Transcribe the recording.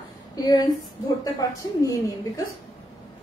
Clearance ধরতে পারছেন নিয়ে নিন, because.